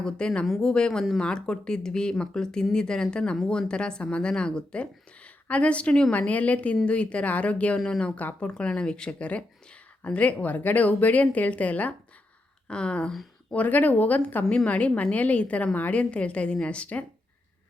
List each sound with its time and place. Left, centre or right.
0.0 s speech: left
6.1 s a woman's voice: left
7.9 s speech: left
8.1 s speech: left
8.4 s a woman's voice: left
12.6 s speech: left
13.5 s speech: left
14.5 s a woman's voice: left